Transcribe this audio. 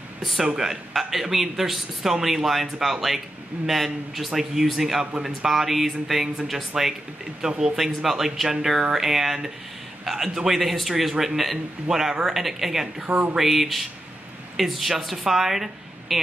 So good. I mean, there's so many lines about like men just like using up women's bodies and things, and just like the whole things about like gender and the way the history is written and whatever. And again, her rage is justified.